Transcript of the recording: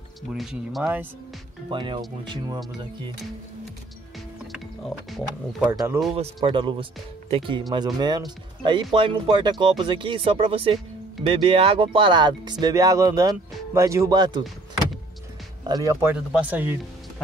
Bonitinho demais. O painel, continuamos aqui, ó, com o porta-luvas. Porta-luvas até aqui mais ou menos. Aí põe um porta-copos aqui só pra você beber água parado, porque se beber água andando vai derrubar tudo. Ali a porta do passageiro.